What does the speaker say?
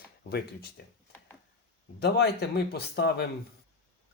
Виключити. Давайте ми поставимо.